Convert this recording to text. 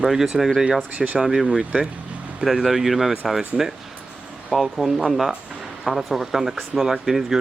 Bölgesine göre yaz kış yaşanan bir muhitte, plajlara yürüme mesafesinde. Balkondan da ara sokaktan da kısmi olarak deniz.